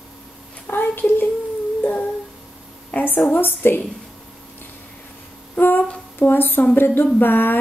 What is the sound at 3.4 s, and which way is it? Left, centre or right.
Speech, left.